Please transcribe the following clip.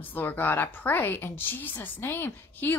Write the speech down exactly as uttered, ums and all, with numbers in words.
Lord God. I pray in Jesus' name, healing.